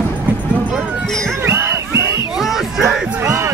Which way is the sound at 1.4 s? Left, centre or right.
Right.